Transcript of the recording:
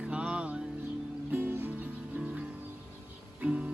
Collins.